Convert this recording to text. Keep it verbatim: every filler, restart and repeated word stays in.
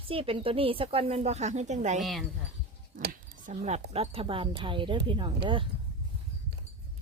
ซี่เป็นตัวนี้สะก่อนแม่นบ่คะเฮ้ยจังใด แม่นค่ะ สำหรับรัฐบาลไทยเด้อพี่น้องเด้อ